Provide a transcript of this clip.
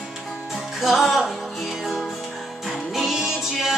Calling you, I need you.